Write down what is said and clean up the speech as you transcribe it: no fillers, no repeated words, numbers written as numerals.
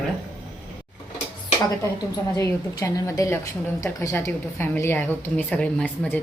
स्वागत आहे तुमचं माझ्या यूट्यूब चॅनलमध्ये लक्ष्मी डोम. तर कशात YouTube family? I hope तुम्ही सगळे मस्त मजेत.